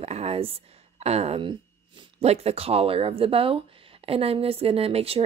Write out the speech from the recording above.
As like the collar of the bow. And I'm just going to make sure